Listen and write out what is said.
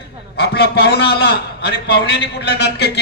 आपला पाहुणा आला आणि पाहुण्याने कुठल्या नाटक.